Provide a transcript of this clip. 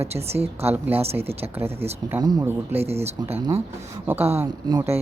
వచ్చేసి కాలు గ్లాస్ అయితే చక్కెర అయితే తీసుకుంటాను. 3 గుడ్లు అయితే తీసుకుంటాను. ఒక 100.